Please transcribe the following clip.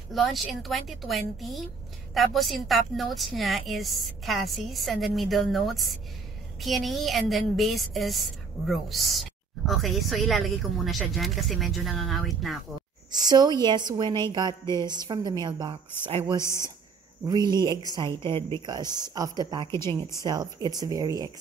Launched in 2020. Tapos yung top notes niya is cassis, and then middle notes peony, and then base is rose. Okay, so ilalagay ko muna siya dyan kasi medyo nangangawit na ako. So yes, when I got this from the mailbox, I was really excited because of the packaging itself. It's very